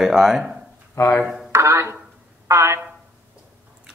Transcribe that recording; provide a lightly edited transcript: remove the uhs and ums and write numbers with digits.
Aye. Aye. Aye. Aye.